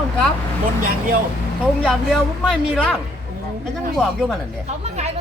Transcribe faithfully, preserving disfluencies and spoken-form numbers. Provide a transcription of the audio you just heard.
ต้องกลับ บนอย่างเดียว ตรงอย่างเดียวไม่มีร่างมันยังบอกอยู่มันนั่นเนี่ย เขามาขาย.